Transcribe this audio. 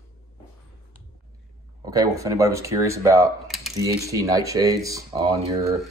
Okay, well, if anybody was curious about VHT nightshades on your